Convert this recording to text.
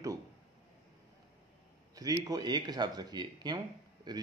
2, 3 को ए के साथ रखिए, क्यों?